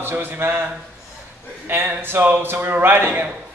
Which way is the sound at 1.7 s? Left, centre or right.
Right.